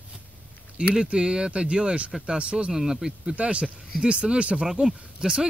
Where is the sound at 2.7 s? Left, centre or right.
Centre.